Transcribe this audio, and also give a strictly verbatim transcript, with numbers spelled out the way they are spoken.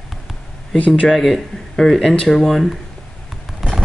You can drag it or enter one.